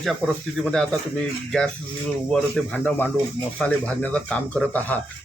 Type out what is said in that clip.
परिस्थितीमध्ये आता तुम्ही गॅसवर ते भांडं मांडून मसाले भाजण्याचं काम करत आहात.